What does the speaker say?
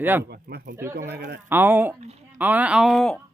ยัง มาผมถือกล้องให้ก็ได้ เอานะเอา